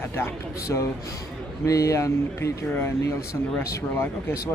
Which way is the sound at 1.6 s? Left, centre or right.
Left.